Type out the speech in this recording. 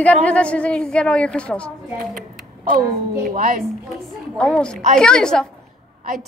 You got to do this so then you can get all your crystals. Oh, I almost kill yourself. I